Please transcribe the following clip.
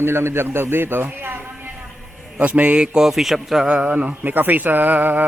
Nilang nidagdag dito. Tapos may coffee shop sa ano, may cafe sa.